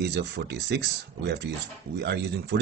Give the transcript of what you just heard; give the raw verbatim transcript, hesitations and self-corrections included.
Age of forty-six, we have to use, we are using forty.